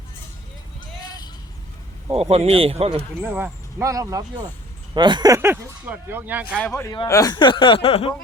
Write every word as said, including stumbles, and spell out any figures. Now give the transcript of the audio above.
โอ้คนมีคน ขึ้นเลยวะนอนหลับๆอยู่ จวดยกยางไกลพอดีวะ